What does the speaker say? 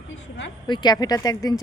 ওই ক্যাফেটাতে একদিন।